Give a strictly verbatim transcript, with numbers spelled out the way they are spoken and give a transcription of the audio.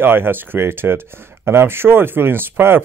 I has created, and I'm sure it will inspire.